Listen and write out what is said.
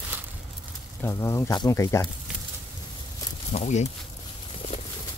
Trời ơi, không sập luôn kỳ trời. Ngộ vậy.